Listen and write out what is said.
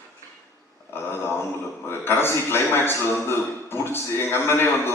அதாவது அவங்கள கடைசி கிளைமேக்ஸில் வந்து பிடிச்சி எங்கள் அண்ணனே வந்து.